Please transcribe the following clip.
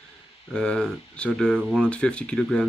So the 150 kilogram.